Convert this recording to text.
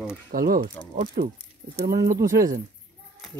কালবাউস অট্টু, তার মানে নতুন ছেড়েছেন?